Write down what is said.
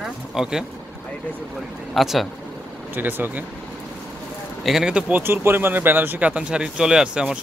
ওকে, আচ্ছা ঠিক আছে, ওকে। এখানে কিন্তু প্রচুর পরিমাণে বেনারসি কাতান শাড়ি চলে আসছে আমার।